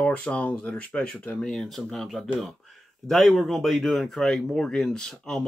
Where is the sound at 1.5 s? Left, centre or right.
Centre.